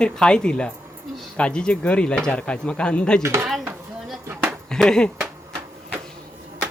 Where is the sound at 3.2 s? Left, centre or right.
Right.